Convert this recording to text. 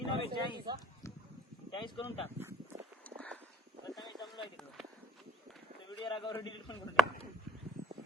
40 40 करून टाक. प्रथमेश जमलोय तिकडं. तो व्हिडिओ रागावर डिलीट पण करून टाक.